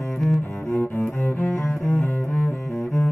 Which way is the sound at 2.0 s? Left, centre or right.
Left.